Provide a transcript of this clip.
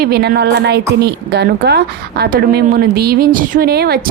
విననొల్లనైతిని గనుక అతడు మిమ్మును దీవించుచునే.